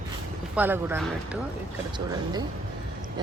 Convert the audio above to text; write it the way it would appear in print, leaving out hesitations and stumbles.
పుప్పాలగూడ అన్నట్టు. ఇక్కడ చూడండి.